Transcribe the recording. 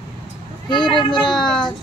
फिर मेरा।